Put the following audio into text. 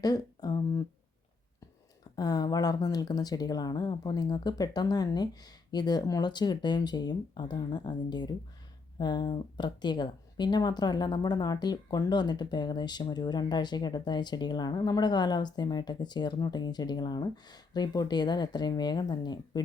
വളർന്നു നിൽക്കുന്ന ചെടികളാണ്. അപ്പോൾ നിങ്ങൾക്ക് പെട്ടെന്ന് തന്നെ ഇത് മുളച്ച് കിട്ടുകയും ചെയ്യും. അതാണ് അതിന്റെ ഒരു പ്രത്യേകത. പിന്നെ മാത്രമല്ല, നമ്മുടെ നാട്ടിൽ കൊണ്ടുവന്നിട്ട് ഇപ്പോൾ ഏകദേശം ഒരു രണ്ടാഴ്ചയ്ക്കടുത്തായ ചെടികളാണ്. നമ്മുടെ കാലാവസ്ഥയുമായിട്ടൊക്കെ ചേർന്ന് തുടങ്ങിയ ചെടികളാണ്. റീപോർട്ട് ചെയ്താൽ എത്രയും വേഗം തന്നെ.